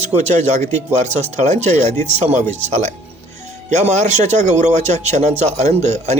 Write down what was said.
युनेस्कोच्या जागतिक वारसा स्थळांच्या यादीत समावेश झालाय. या महाराष्ट्राच्या गौरवाच्या क्षणांचा आनंद आणि